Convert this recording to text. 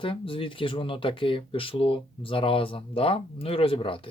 Звідки ж воно таке пішло, зараза, да? Ну і розібрати.